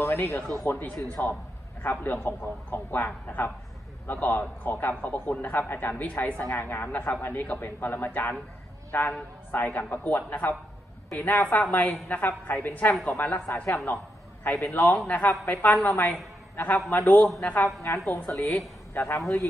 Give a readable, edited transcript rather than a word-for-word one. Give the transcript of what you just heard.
วันนี้ก็คือคนตี้ชื่นชอบนะครับ เรื่องของกวางนะครับ แล้วก็ขอกราบขอบพระคุณนะครับ อาจารย์วิชัย สง่างามนะครับ อันนี้ก็เป๋นปรมาจารย์ด้านสายก๋านประกวดนะครับ ปี๋หน้าฟ้าใหม่นะครับ ใผเป๋นแชมป์ก็มารักษาแชมป์เนาะ ใผเป๋นรองนะครับ ไปปั้นมาใหม่นะครับ มาดูนะครับ งานโป่งสลีจะทำหื้อยิ่